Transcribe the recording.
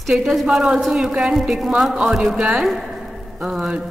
Status bar also you can tick mark or you can